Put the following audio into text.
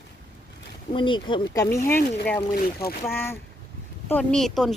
มื้อนี้ก็มีแฮงอีกแล้ว มื้อนี้เข้าป่า ต้นนี้ต้น